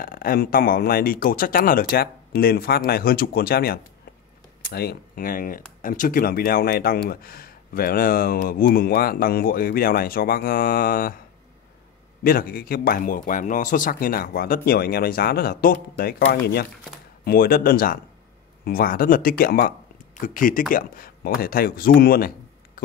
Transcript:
Em Tam Bảo hôm nay đi câu chắc chắn là được chép, nên phát này hơn chục con chép liền. Đấy, nghe, em trước kịp làm video này đăng về là vui mừng quá, đăng vội cái video này cho bác biết là cái bài mồi của em nó xuất sắc như nào, và rất nhiều anh em đánh giá rất là tốt. Đấy các bác nhìn nhá, mồi rất đơn giản và rất là tiết kiệm bạn, cực kỳ tiết kiệm, mà có thể thay được run luôn này.